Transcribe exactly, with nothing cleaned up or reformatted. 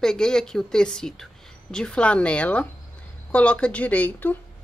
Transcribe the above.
Peguei aqui o tecido de flanela, coloca direito.